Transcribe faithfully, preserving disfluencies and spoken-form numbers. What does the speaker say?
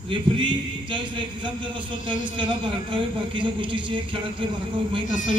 Referee ज्यावेळेस exam देत असतो, त्यावेळेस त्याला बारकावे, बाकीच्या गोष्टीचे, खेळातले बारकावे माहीत असावे.